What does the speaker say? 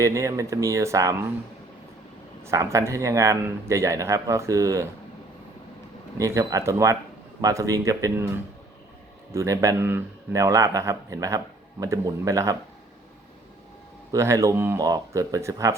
นี้มันจะมีอยู่สามการใช้งานใหญ่ ๆ นะครับ ก็คือ นี่ครับอัตโนมัติบานสวิงจะเป็น อยู่ในแบนแนวราบนะครับ เห็นไหมครับ มันจะหมุนไปแล้วครับ เพื่อให้ลมออกเกิดประสิทธิภาพ